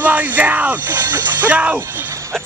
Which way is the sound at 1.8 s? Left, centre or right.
Right.